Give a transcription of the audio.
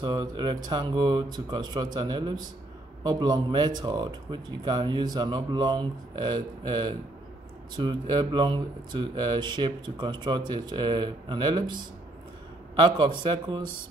Rectangle to construct an ellipse. Oblong method, which you can use an oblong shape to construct an ellipse. Arc of circles.